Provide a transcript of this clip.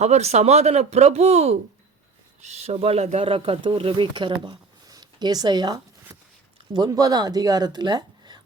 அவர் சமாதான பிரபு. ஷபல தரகது ரவிக்கரபா. ஏசாயா 9ஆம் அதிகாரத்தில்.